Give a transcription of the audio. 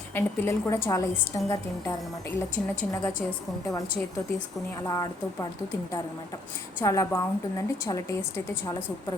And పిల్లలు కూడా చాలా ఇష్టంగా తింటారనమాట. ఇలా చిన్న చిన్నగా చేసుకుంటే వాళ్ళ చేతితో తీసుకుని అలా ఆడుతూ పాడుతూ తింటారనమాట. చాలా బాగుంటుందండి. చాలా టేస్ట్ అయితే చాలా సూపర్.